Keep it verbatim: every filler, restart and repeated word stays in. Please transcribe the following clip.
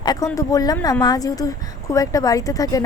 এখন তো বললাম না, মা যেহেতু খুব একটা বাড়িতে থাকে না।